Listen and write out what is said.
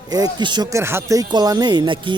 কৃষকের হাতেই কলা নেই নাকি?